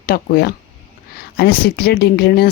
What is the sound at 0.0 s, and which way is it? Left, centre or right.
Speech, left.